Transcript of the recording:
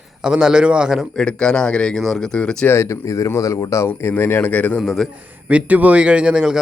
അപ്പോൾ നല്ലൊരു വാഹനം എടുക്കാൻ ആഗ്രഹിക്കുന്നവർക്ക് തീർച്ചയായിട്ടും ഇതൊരു മുതൽക്കൂട്ടാവും എന്ന് തന്നെയാണ് കരുതുന്നത്. വിറ്റ് പോയി കഴിഞ്ഞാൽ നിങ്ങൾക്ക്.